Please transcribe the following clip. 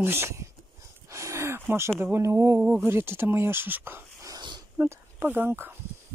Нашли. Маша довольна. О, говорит, это моя шишка. Вот поганка.